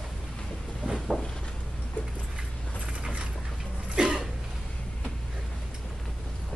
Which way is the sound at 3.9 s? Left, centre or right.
Centre.